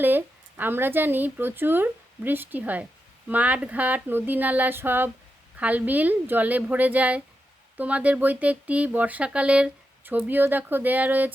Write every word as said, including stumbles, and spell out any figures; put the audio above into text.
আমরা জানি প্রচুর বৃষ্টি হয়, মাঠ ঘাট নদী নালা সব খালবিল জলে ভরে যায়। তোমাদের বইতে একটি বর্ষাকালের ছবিও দেখো দেয়া রয়েছে।